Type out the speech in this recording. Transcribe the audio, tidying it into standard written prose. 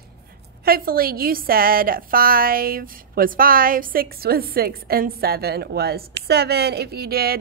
Hopefully you said 5 was 5, 6 was 6, and 7 was 7. If you did,